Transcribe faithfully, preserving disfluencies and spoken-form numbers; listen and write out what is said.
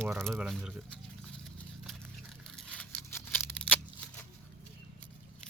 ஓரளவு விளைஞ்சிருக்கு.